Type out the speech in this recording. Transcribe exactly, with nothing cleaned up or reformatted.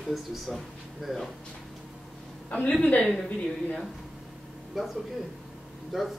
Taste yourself. Yeah. I'm leaving that in the video, you know. That's okay. That's.